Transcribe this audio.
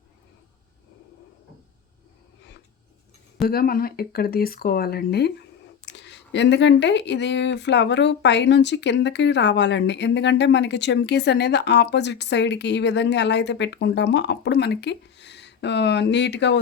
ముందుగా మనం ఇక్కడ తీసుకోవాలండి. ఎందుకంటే ఇది ఫ్లవరు పైనుంచి కిందకి రావాలండి. ఎందుకంటే మనకి చెమ్కీస్ అనేది ఆపోజిట్ సైడ్కి ఈ విధంగా ఎలా అయితే పెట్టుకుంటామో అప్పుడు మనకి నీట్గా.